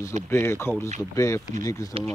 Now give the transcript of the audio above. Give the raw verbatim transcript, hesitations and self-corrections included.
Is a bed, cold as the bed for niggas that want.